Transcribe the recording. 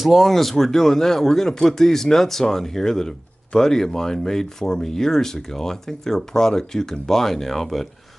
As long as we're doing that, we're going to put these nuts on here that a buddy of mine made for me years ago. I think they're a product you can buy now, but